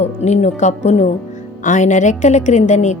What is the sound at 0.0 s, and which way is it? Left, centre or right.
Speech, left.